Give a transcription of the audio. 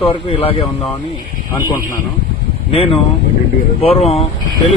వరకు ఇలాగే ఉందామని అనుకుంటున్నాను. నేను పూర్వం తెలుగు.